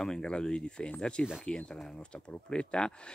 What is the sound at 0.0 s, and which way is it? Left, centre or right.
Speech, centre.